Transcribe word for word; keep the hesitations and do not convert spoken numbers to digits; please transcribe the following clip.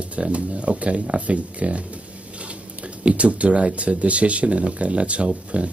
And uh, okay, I think uh, he took the right uh, decision, and okay, let's hope uh,